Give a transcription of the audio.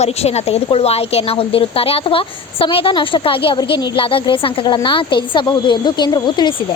ಪರೀಕ್ಷೆಯನ್ನು ತೆಗೆದುಕೊಳ್ಳುವ ಆಯ್ಕೆಯನ್ನು ಹೊಂದಿರುತ್ತಾರೆ ಅಥವಾ ಸಮಯದ ನಷ್ಟಕ್ಕಾಗಿ ಅವರಿಗೆ ನೀಡಲಾದ ಗ್ರೇಸ್ ಅಂಕಗಳನ್ನು ತ್ಯಜಿಸಬಹುದು ಎಂದು ಕೇಂದ್ರವು ತಿಳಿಸಿದೆ.